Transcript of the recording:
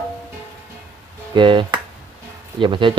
Ok, bây giờ mình sẽ.